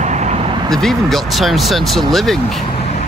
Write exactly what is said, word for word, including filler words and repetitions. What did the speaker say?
They've even got town centre living.